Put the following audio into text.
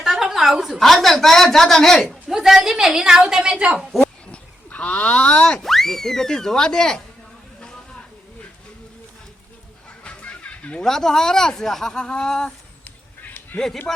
તો હું આવું છું. હાલ બેલ તૈયાર જાતા ને. હું જલ્દી મેલીને આવું, તમે જાઓ. હા, મેથી બેથી જોવા દે. મૂળા તો હારા છે. હા હા હા, મેથી પણ.